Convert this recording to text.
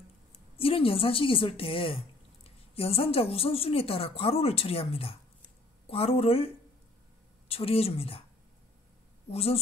이런 연산식이 있을 때 연산자 우선순위에 따라 괄호를 처리합니다. 괄호를 처리해 줍니다. 우선.